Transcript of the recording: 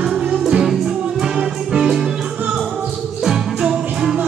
Will so I got to give my all. Don't have